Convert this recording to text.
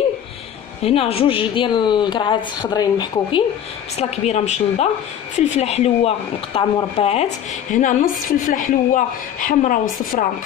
هنا جوج ديال القرعات خضرين محكوكين، بصله كبيرة مشلضه، فلفله حلوة مقطعه مربعات، هنا نص فلفله حلوة حمراء وصفراء.